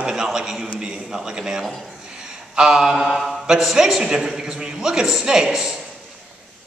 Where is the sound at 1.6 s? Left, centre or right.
Centre.